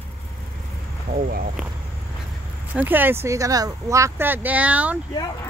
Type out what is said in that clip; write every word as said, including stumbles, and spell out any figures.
Oh well. Okay, so you're gonna lock that down? Yep.